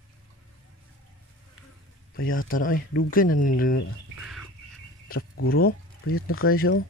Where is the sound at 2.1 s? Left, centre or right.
Left.